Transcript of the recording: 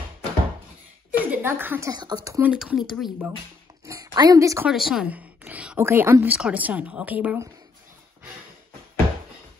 This is the dunk contest of 2023, bro. I am Vince Carter's son. Okay, I'm Vince Carter's son. Okay, bro.